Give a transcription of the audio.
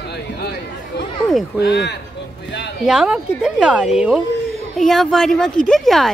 ओए होए, याम आप किधर जा रहे हो? यहाँ फातिमा किधर जा?